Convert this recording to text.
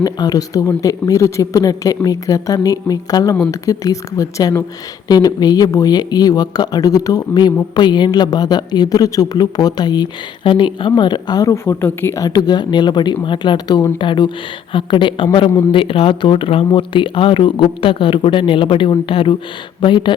అరుస్తూ ఉంటే, మీరు చెప్పినట్లే మీ గతాన్ని మీ కళ్ళ ముందుకు తీసుకువచ్చాను. నేను వెయ్యబోయే ఈ ఒక్క అడుగుతో మీ 30 ఏండ్ల బాధ ఎదురు చూపులు పోతాయి అని అమర్ ఆరు ఫోటోకి అటుగా నిలబడి మాట్లాడుతూ ఉంటాడు. అక్కడే అమర ముందే రాథోడ్, రామూర్తి, ఆరు, గుప్తా గారు కూడా నిలబడి ఉంటారు. బయట.